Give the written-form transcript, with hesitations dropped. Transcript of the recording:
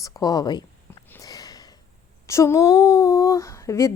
Чому від